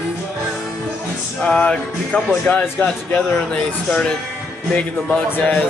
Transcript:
A couple of guys got together and they started making the mugs as